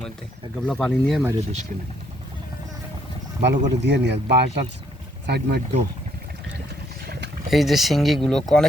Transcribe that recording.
মধ্যে। এক গামলা পানি নিয়ে মারিয়ে দিস কিনে, ভালো করে দিয়ে নিয়ে বালটা সাইড মাইট দো। এই যে শিঙ্গিগুলো অনেক।